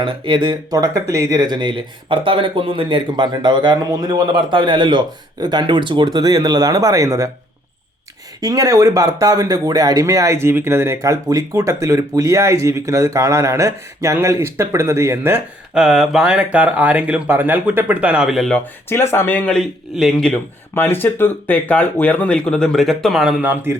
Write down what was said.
ഏത് തുടക്കത്തിൽ എഴുതിയ രചനയിൽ ഭർത്താവിനെ കൊന്നു തന്നെയായിരിക്കും പറഞ്ഞിട്ടുണ്ടാവുക. കാരണം ഒന്നിന് പോകുന്ന ഭർത്താവിനല്ലല്ലോ കണ്ടുപിടിച്ച് കൊടുത്തത് എന്നുള്ളതാണ് പറയുന്നത്. ഇങ്ങനെ ഒരു ഭർത്താവിന്റെ കൂടെ അടിമയായി ജീവിക്കുന്നതിനേക്കാൾ പുലിക്കൂട്ടത്തിൽ ഒരു പുലിയായി ജീവിക്കുന്നത് കാണാനാണ് ഞങ്ങൾ ഇഷ്ടപ്പെടുന്നത് എന്ന് വായനക്കാർ ആരെങ്കിലും പറഞ്ഞാൽ കുറ്റപ്പെടുത്താനാവില്ലല്ലോ. ചില സമയങ്ങളിലെങ്കിലും മനുഷ്യത്വത്തെക്കാൾ ഉയർന്നു നിൽക്കുന്നത് മൃഗത്വമാണെന്ന് നാം